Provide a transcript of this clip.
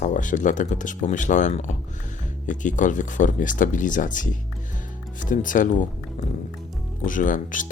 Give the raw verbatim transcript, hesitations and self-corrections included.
Się, dlatego też pomyślałem o jakiejkolwiek formie stabilizacji. W tym celu mm, użyłem.